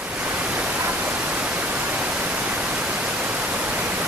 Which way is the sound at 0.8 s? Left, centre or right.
Right.